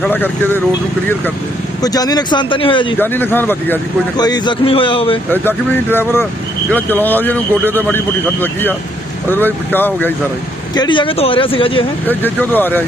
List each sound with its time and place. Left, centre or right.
0.0 s speech: centre
1.8 s speech: centre
3.0 s speech: centre
5.3 s speech: centre
10.8 s speech: left
12.1 s speech: centre